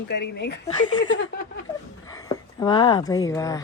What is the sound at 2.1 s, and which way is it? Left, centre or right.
Speech, centre.